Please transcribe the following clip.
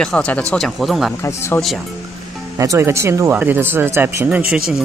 耗材的抽奖活动啊，我们开始抽奖，来做一个记录啊。这里的是在评论区进行。